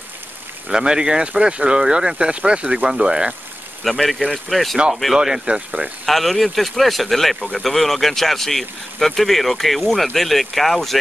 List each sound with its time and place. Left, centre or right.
0.7 s speech: centre
3.8 s speech: centre
5.1 s speech: centre
6.0 s speech: centre